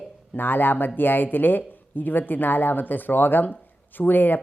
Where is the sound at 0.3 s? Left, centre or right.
Left.